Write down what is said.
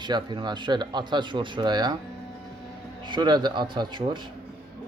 Yapıyorum. Şöyle ataç vur şuraya. Şurada ataç vur.